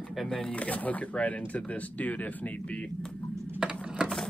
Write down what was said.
And then you can hook it right into this dude if need be.